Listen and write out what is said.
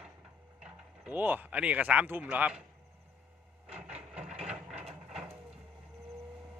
โอ้อันนี้ก็3 ทุ่มแล้วครับ